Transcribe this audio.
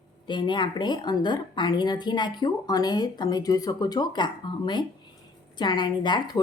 તેને આપણે અંદર પાણી નથી નાખ્યું અને તમે જોઈ શકો છો કે અમે ચણાની દાળ થોડી.